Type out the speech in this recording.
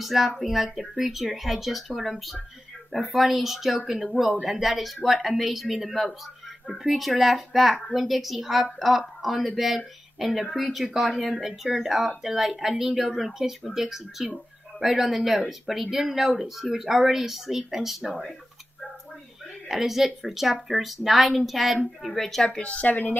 Was laughing like the preacher had just told him the funniest joke in the world, and that is what amazed me the most. The preacher laughed back. Winn-Dixie hopped up on the bed, and the preacher got him and turned out the light. I leaned over and kissed Winn-Dixie too, right on the nose, but he didn't notice. He was already asleep and snoring. That is it for chapters 9 and 10. We read chapters 7 and